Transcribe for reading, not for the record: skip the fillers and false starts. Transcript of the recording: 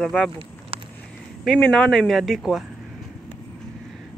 Sababu mimi naona imeandikwa.